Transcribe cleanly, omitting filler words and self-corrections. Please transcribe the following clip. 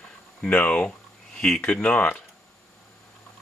No, he could not.